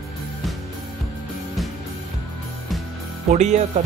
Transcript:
பொடியாக கட்.